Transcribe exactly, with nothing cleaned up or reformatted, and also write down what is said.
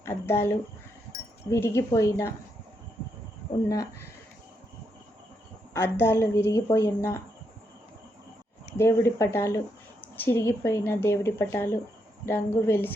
అద్దాలు విరిగిపోయిన ఉన్న అద్దాలు విరిగిపోయి ఉన్న దేవుడి పటాలు, చిరిగిపోయిన దేవుడి పటాలు, రంగు వెలిసి.